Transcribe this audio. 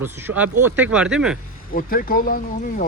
Şu abi o tek var değil mi? O tek olan onun.